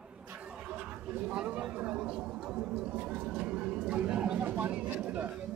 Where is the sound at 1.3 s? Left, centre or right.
Right.